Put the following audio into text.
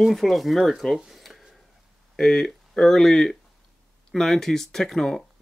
Spoonful of Miracle, a early 90s techno